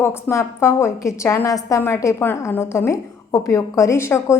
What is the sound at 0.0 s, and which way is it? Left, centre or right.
A woman's voice, left.